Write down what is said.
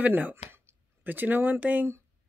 Never know. But you know one thing?